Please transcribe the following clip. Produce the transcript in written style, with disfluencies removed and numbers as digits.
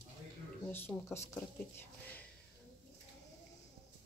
У мене сумка скрипить.